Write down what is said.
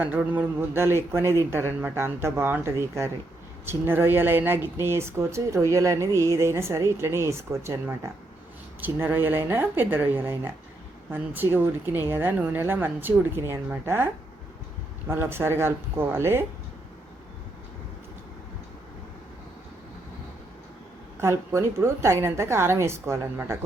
2-3 ముద్దలు ఎక్కువనే తింటారనమాట, అంత బాగుంటుంది ఈ కర్రీ. చిన్న రొయ్యలైనా గిట్నే చేసుకోవచ్చు, రొయ్యలు అనేది ఏదైనా సరే ఇట్లనే చేసుకోవచ్చు అనమాట. చిన్న రొయ్యలైనా పెద్ద రొయ్యలైనా మంచిగా ఉడికినాయి కదా నూనెలో, మంచిగా ఉడికినాయి అనమాట. మళ్ళీ ఒకసారి కలుపుకోవాలి. కలుపుకొని ఇప్పుడు తగినంత కారం వేసుకోవాలన్నమాట.